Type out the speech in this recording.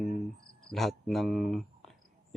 Lahat ng.